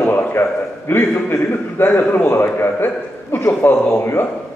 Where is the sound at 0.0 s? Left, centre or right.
Left.